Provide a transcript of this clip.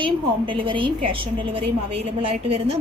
Home ഡെലിവറിയും cash on ഡെലിവറിയും available ആയിട്ട് വരുന്ന.